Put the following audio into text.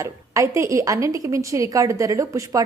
అయితే ఈ అన్నింటికి మించి రికార్డు ధరలు పుష్ప.